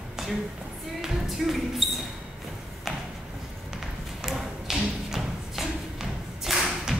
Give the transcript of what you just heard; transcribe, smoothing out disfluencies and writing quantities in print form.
2. Series of 2 beats. 1, 2, 2, 2.